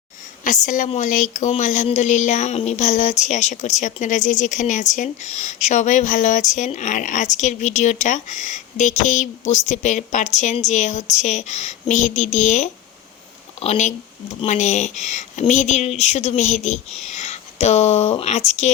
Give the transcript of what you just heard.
আসসালামু আলাইকুম। আলহামদুলিল্লাহ আমি ভালো আছি। আশা করছি আপনারা যে যেখানে আছেন সবাই ভালো আছেন। আর আজকের ভিডিওটা দেখেই বুঝতে পারছেন যে হচ্ছে মেহেদি দিয়ে অনেক মানে মেহেদির শুধু মেহেদি। তো আজকে।